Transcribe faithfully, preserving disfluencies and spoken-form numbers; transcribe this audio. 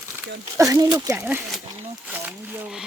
เออ นี่ลูกใหญ่ไหม สองโยน